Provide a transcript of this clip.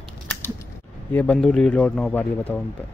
ये बंदूक रीलोड ना हो पा रही है, बताओ हम पे।